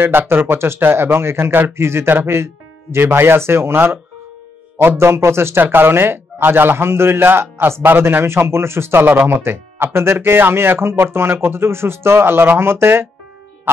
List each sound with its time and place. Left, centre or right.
0.3 s speech: right